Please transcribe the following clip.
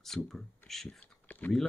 Super Shift Reload.